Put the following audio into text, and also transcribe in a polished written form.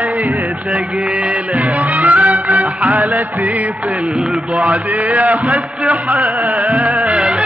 ثقيلة، حالتي في البعد يا خس حالة.